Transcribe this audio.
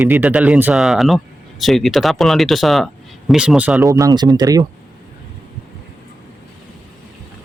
Hindi dadalhin sa ano. So itatapon lang dito sa mismo sa loob ng sementeryo.